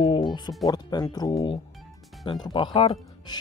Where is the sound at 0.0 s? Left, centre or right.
Centre.